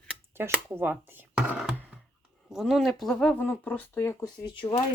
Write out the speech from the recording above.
Тяжкуватий. Воно не пливе, воно просто якось відчуває.